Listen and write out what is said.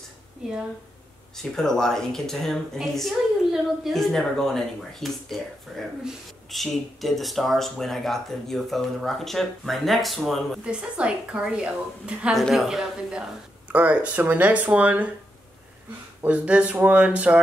Yeah. So you put a lot of ink into him, and I feel you, little dude. He's never going anywhere. He's there forever. She did the stars when I got the UFO and the rocket ship. My next one was... This is like cardio. Having to get up and down. All right, so my next one was this one. Sorry.